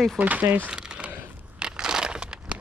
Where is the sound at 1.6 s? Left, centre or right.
Centre.